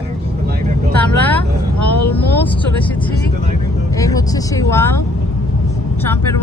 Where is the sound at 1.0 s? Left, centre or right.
Centre.